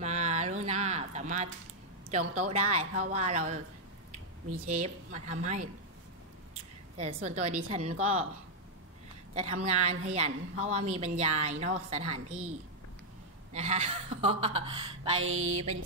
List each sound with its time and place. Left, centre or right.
0.0 s a sound: right
2.0 s a woman's voice: right
4.6 s a woman's voice: right
7.2 s a woman's voice: right
9.3 s a woman's voice: right
15.1 s music: right